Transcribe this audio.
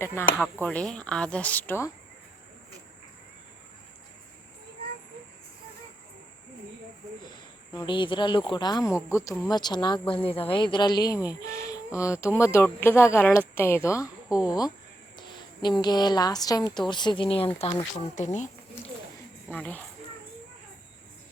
ಹಾಕ್ಕೊಳ್ಳಿ ಆದಷ್ಟು. ನೋಡಿ, ಇದರಲ್ಲೂ ಕೂಡ ಮೊಗ್ಗು ತುಂಬ ಚೆನ್ನಾಗಿ ಬಂದಿದ್ದಾವೆ. ಇದರಲ್ಲಿ ತುಂಬ ದೊಡ್ಡದಾಗಿ ಅರಳುತ್ತೆ ಇದು ಹೂವು. ನಿಮಗೆ ಲಾಸ್ಟ್ ಟೈಮ್ ತೋರಿಸಿದ್ದೀನಿ ಅಂತ ಅಂದ್ಕೊತೀನಿ ನೋಡಿ.